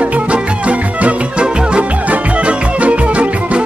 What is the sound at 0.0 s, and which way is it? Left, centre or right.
Music, right.